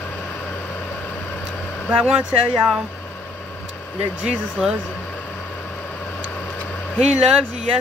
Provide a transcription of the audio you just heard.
But I want to tell y'all that Jesus loves you. He loves you.